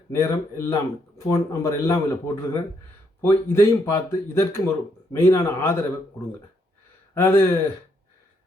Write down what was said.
நேரம் எல்லாம், phone number எல்லாம் இதில் போட்டிருக்கிறேன். போய் இதையும் பார்த்து இதற்கும் ஒரு மெயினான ஆதரவை கொடுங்க. அதாவது.